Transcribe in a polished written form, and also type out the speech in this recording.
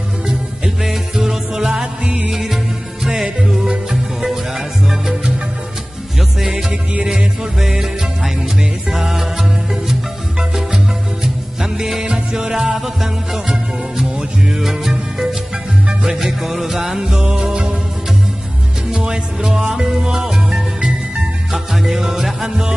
El presuroso latir de tu corazón. Yo sé que quieres volver a empezar. También has llorado tanto como yo, recordando nuestro amor, añorando.